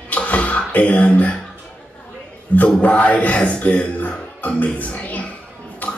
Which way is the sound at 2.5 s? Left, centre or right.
Left.